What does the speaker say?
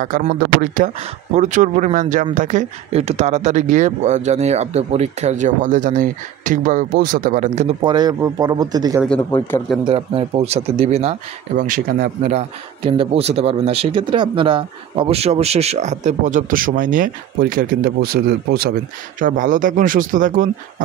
ঢাকার মধ্যে পরীক্ষা, প্রচুর পরিমাণ জ্যাম থাকে, একটু তাড়াতাড়ি গিয়ে জানি আপনি পরীক্ষার যে হলে জানি ঠিকভাবে পৌঁছাতে পারেন। কিন্তু পরবর্তীতে গেলে কিন্তু পরীক্ষার কেন্দ্রে আপনার পৌঁছাতে দিবে না এবং সেখানে আপনারা কেন্দ্রে পৌঁছাতে পারবেন না। সেক্ষেত্রে আপনারা অবশ্যই অবশ্যই হাতে পর্যাপ্ত সময় নিয়ে পরীক্ষার কেন্দ্রে পৌঁছাবেন। সবাই ভালো থাকুন, সুস্থ থাকুন।